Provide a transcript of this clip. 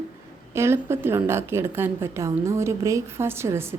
എളുപ്പത്തിൽ ഉണ്ടാക്കിയെടുക്കാൻ പറ്റാവുന്ന ഒരു ബ്രേക്ക്ഫാസ്റ്റ് റെസിപ്പി.